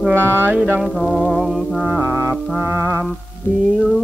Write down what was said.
คล้ายดังทองทาบทามผิว